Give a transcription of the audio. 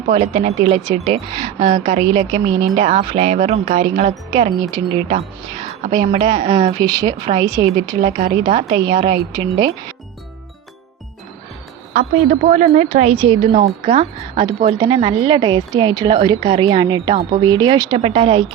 പോലെ തന്നെ തിളച്ചിട്ട് കറിയിലൊക്കെ മീനിന്റെ ആ ഫ്ലേവറും കാര്യങ്ങളൊക്കെ ഇറങ്ങിയിട്ടുണ്ട് കേട്ടോ. അപ്പോൾ നമ്മുടെ ഫിഷ് ഫ്രൈ ചെയ്തിട്ടുള്ള കറി ഇതാ തയ്യാറായിട്ടുണ്ട്. അപ്പോൾ ഇതുപോലൊന്ന് ട്രൈ ചെയ്ത് നോക്കുക. അതുപോലെ തന്നെ നല്ല ടേസ്റ്റി ആയിട്ടുള്ള ഒരു കറിയാണ് കേട്ടോ. അപ്പോൾ വീഡിയോ ഇഷ്ടപ്പെട്ടാൽ ലൈക്ക്.